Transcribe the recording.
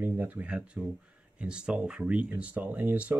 That we had to install or reinstall, and you saw.